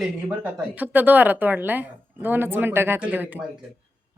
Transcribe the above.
हे बरं का ताई. फक्त दोरा तोडलाय. 2च मिनिटं घातले होते. मागितले.